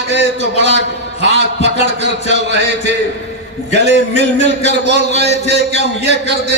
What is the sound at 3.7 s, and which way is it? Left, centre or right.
Speech, left.